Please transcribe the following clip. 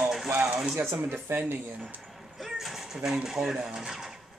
Wow, and he's got someone defending him, preventing the pull down.